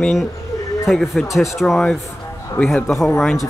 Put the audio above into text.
In, take it for a test drive. We have the whole range of